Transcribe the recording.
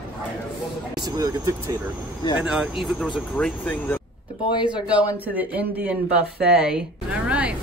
Basically like a dictator. Yeah. And even there was a great thing that The boys are going to the Indian buffet. All right.